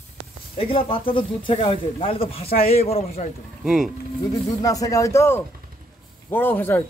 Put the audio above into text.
এগুলা বাচ্চা তো দুধ ছেঁকা হয়েছে, নাহলে তো ভাষা এই বড় ভাষা হইতো। যদি দুধ না শেখা হইতো বড় ভাষা হইতো।